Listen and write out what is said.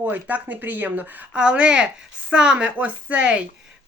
Ой, так неприємно. Але саме ось цей.